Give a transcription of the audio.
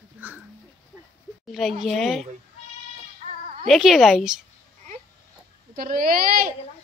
रही है, देखिए गाइस।